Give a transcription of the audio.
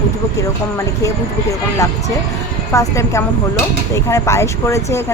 বুঝবো কীরকম, মানে খেয়ে বুঝবো কীরকম লাগছে, ফার্স্ট টাইম কেমন হলো। তো এখানে পায়েস করেছে, এখানে।